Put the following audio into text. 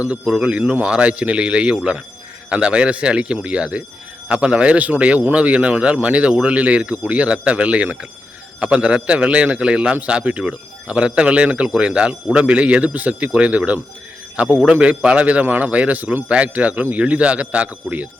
மருந்து பொருட்கள் இன்னும் ஆராய்ச்சி நிலையிலேயே உள்ளன. அந்த வைரஸை அழிக்க முடியாது. அப்போ அந்த வைரஸினுடைய உணவு என்னவென்றால் மனித உடலில் இருக்கக்கூடிய இரத்த வெள்ளை அணுக்கள். அப்போ அந்த இரத்த வெள்ளை அணுக்களை எல்லாம் சாப்பிட்டு விடும். அப்போ இரத்த வெள்ளை அணுக்கள் குறைந்தால் உடம்பிலே எதிர்ப்பு சக்தி குறைந்துவிடும். அப்போ உடம்பிலே பலவிதமான வைரஸ்களும் பாக்டீரியாக்களும் எளிதாக தாக்கக்கூடியது.